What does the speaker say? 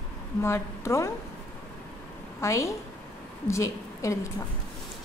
மற்றும் I J எழுதிக்கலாம்.